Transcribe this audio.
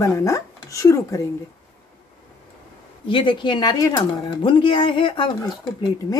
बनाना शुरू करेंगे। ये देखिए नारियल हमारा भुन गया है। अब हम इसको प्लेट में।